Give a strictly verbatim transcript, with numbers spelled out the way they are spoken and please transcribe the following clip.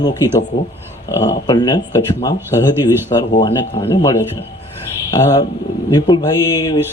અનોખી તકો આપણને કચ્છમાં સરહદી વિસ્તાર હોવાને કારણે મળે છે. વિપુલભાઈ વિશે.